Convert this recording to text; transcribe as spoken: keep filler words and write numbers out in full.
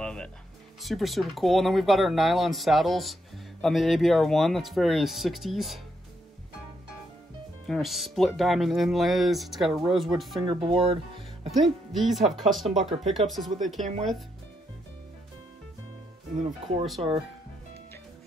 Love it. Super, super cool. And then we've got our nylon saddles on the A B R one. That's very sixties. And our split diamond inlays. It's got a rosewood fingerboard. I think these have Custombucker pickups is what they came with. And then of course our